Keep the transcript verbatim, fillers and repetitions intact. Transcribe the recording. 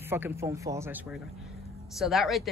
Fucking phone falls, I swear to God. So that right there.